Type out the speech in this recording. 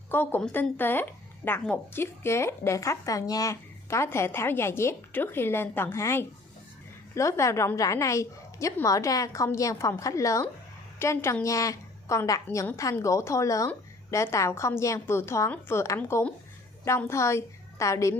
Cô cũng tinh tế đặt một chiếc ghế để khách vào nhà có thể tháo giày dép trước khi lên tầng 2. Lối vào rộng rãi này giúp mở ra không gian phòng khách lớn. Trên trần nhà còn đặt những thanh gỗ thô lớn để tạo không gian vừa thoáng vừa ấm cúng, đồng thời tạo điểm.